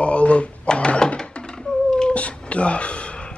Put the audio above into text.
All of our stuff.